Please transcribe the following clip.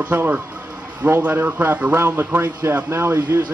Propeller roll that aircraft around the crankshaft. Now he's using